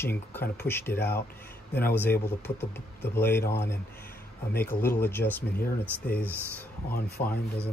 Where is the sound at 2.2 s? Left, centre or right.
Centre.